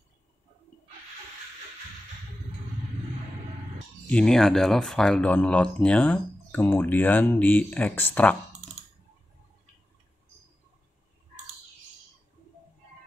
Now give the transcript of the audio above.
Ini adalah file downloadnya, kemudian diekstrak.